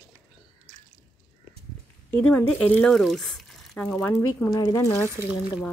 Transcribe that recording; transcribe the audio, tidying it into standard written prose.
இது வந்து yellow rose. நாங்கள் 1 வீக் முன்னாடி தான் நர்சரிலேருந்து.